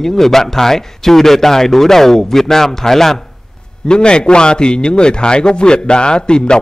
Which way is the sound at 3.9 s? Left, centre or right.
Left.